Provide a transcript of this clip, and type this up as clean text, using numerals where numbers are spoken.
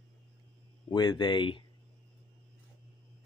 with a